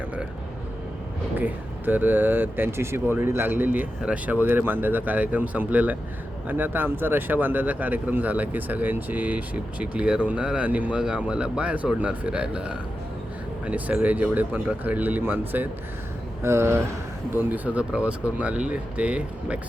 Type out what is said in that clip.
Camera. Okay, तर त्यांची ship already लागलेली आहे. रश्शा वगैरे बांधायचा कार्यक्रम संपलेला आहे आणि आता आमचा रश्शा बांधायचा कार्यक्रम झाला की सगळ्यांची शिपची क्लिअर होणार आणि मग आम्हाला बाहेर सोडणार फिरायला. आणि सगळे जेवढे पण रखडलेली माणसं आहेत, 2 दिवसाचा प्रवास करून आलेले, ते मॅक्स.